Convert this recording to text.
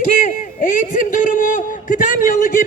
Ki eğitim durumu kıdem yılı gibi.